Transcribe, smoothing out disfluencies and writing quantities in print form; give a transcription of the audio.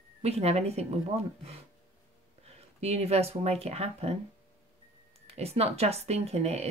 We can have anything we want. The universe will make it happen. It's not just thinking it.